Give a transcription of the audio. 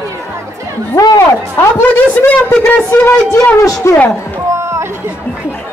Вот! Аплодисменты красивой девушке!